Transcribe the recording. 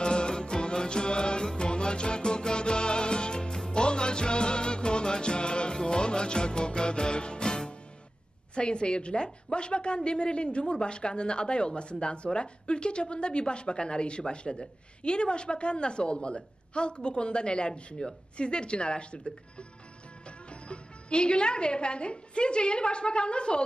Olacak, olacak o kadar. Olacak, olacak, olacak o kadar. Sayın seyirciler, Başbakan Demirel'in Cumhurbaşkanlığına aday olmasından sonra ülke çapında bir başbakan arayışı başladı. Yeni başbakan nasıl olmalı? Halk bu konuda neler düşünüyor? Sizler için araştırdık. İyi günler beyefendi. Sizce yeni başbakan nasıl olmalı?